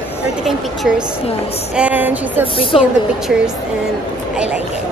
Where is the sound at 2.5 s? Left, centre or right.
Centre.